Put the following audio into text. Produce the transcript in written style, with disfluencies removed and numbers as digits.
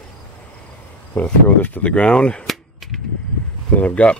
I'm gonna throw this to the ground. And I've got